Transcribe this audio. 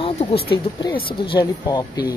Gostei do preço do Jelly Pop.